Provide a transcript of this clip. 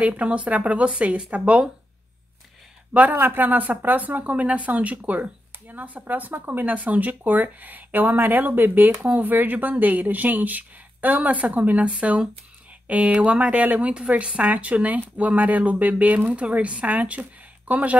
Pra mostrar pra vocês, tá bom? Bora lá pra nossa próxima combinação de cor. E a nossa próxima combinação de cor é o amarelo bebê com o verde bandeira. Gente, amo essa combinação. O amarelo é muito versátil, né? O amarelo bebê é muito versátil. Como eu já